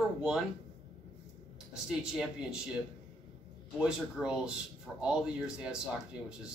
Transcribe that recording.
Won a state championship, boys or girls, for all the years they had soccer team, which is